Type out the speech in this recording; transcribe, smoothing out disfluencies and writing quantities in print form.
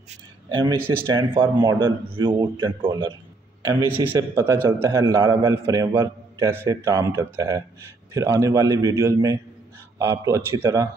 MVC stand for model view controller. MVC से पता चलता है लारावेल फ्रेमवर्क कैसे काम करता है। फिर आने वाले वीडियोज़ में आपको अच्छी तरह।